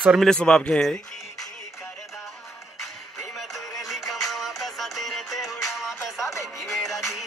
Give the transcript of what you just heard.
शर्मिले स्वभाव के हैं।